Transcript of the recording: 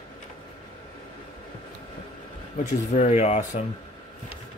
Which is very awesome.